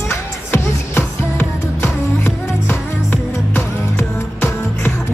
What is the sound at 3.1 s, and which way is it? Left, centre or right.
Music, left.